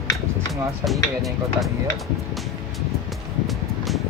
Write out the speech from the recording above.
No sé si me va a salir, voy a tener que cortar el video.